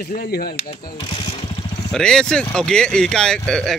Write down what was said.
Race और गे इका।